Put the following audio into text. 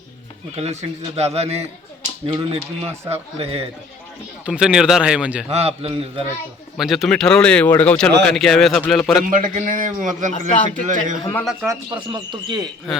मग कल्याण शेट्टीच्या दादाने निवडून येतील मग असं आपलं हे आहे. तुमचा निर्धार आहे म्हणजे? हा, आपल्याला निर्धार आहे तो. म्हणजे तुम्ही ठरवले वडगावच्या लोकांनी की यावेळेस आपल्याला परत 100% मतदान कल्याण शेट्टीला हे. आम्हाला कळत परस बघतो की.